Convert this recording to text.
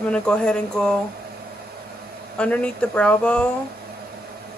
I'm going to go ahead and go underneath the brow bone.